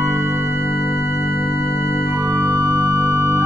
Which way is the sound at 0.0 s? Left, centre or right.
Right.